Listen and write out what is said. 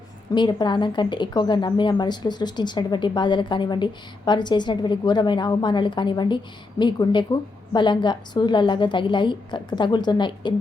మీరు ప్రాణం కంటే ఎక్కువగా నమ్మిన మనుషులు సృష్టించినటువంటి బాధలు కానివ్వండి, వారు చేసినటువంటి ఘోరమైన అవమానాలు కానివ్వండి, మీ గుండెకు బలంగా సూదులలాగా తగులుతున్నాయి.